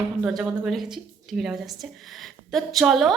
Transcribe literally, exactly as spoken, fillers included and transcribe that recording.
এখন দরজা বন্ধ করে রেখেছি, টিভির আওয়াজ আসছে। তো চলো।